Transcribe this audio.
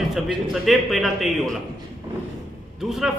सदैव पहिला त्यही होला। दूसरा।